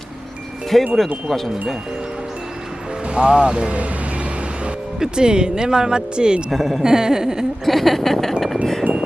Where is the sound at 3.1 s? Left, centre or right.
Right.